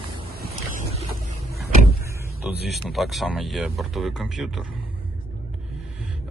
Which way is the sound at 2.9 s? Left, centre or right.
Centre.